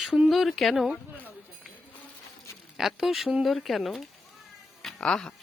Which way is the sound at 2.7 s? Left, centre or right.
Centre.